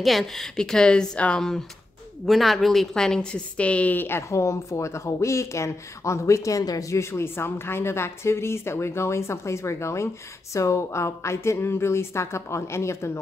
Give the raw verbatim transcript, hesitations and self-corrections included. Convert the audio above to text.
Again, because um, we're not really planning to stay at home for the whole week, and on the weekend there's usually some kind of activities that we're going, someplace we're going. So uh, I didn't really stock up on any of the